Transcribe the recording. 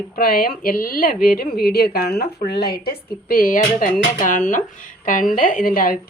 അഭിപ്രായം എല്ലാവരും വീഡിയോ കാണണം, ഫുള്ളായിട്ട് സ്കിപ്പ് ചെയ്യാതെ തന്നെ കാണണം. കണ്ട് ഇതിന്റെ അഭിപ്രായം.